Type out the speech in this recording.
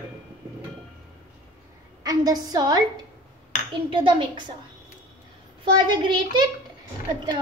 and the salt into the mixer. For the grated